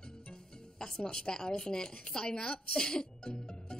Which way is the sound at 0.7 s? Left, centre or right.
Left.